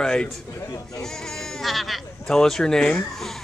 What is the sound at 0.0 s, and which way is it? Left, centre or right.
A man's voice, centre.